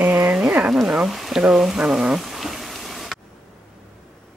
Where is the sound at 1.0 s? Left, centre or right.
Centre.